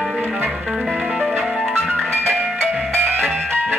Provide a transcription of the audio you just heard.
(no speech)